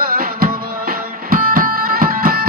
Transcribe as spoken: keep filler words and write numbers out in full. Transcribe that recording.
Olayım.